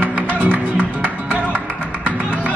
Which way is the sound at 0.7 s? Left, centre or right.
Right.